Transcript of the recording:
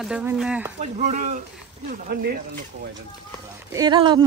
ဒီးမ့ၢ်န့ၣ် အ့ၣ်တၢ်လီၤ.